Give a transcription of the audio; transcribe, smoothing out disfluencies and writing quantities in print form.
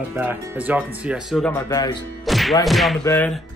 Back. As y'all can see, I still got my bags right here on the bed.